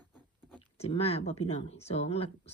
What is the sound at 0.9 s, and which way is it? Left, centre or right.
Speech, left.